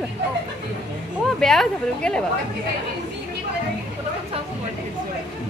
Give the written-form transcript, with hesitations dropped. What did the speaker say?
অ' বেয়া হৈ যাব কেলে বাৰু?